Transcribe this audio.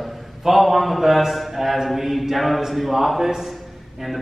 Follow along with us as we demo this new office and the